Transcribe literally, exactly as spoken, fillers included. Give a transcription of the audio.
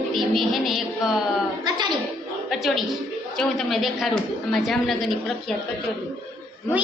મેં હે ને એક અ, કચોરી. કચોરી જો હું તમને દેખાડું, આમાં જામનગરની પ્રખ્યાત કચોરી.